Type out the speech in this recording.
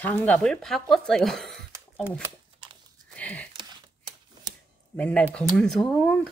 장갑을 바꿨어요. 어머. 맨날 검은 손.